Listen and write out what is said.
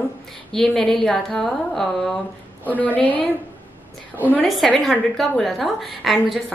ये मैंने लिया था, उन्होंने 700 का बोला था एंड मुझे।